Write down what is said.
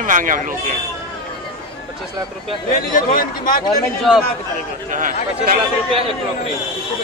मांगे आप लोग के? 25 लाख रुपया। Government job. 25 lakh रुपया एक नौकरी।